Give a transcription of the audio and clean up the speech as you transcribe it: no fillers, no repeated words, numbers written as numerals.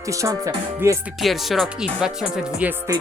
2021 rok i 2020.